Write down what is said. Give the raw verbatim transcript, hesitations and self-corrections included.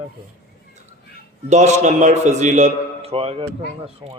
দশ নম্বর ফজিলত।